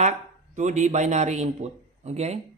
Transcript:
To the binary input. Okay?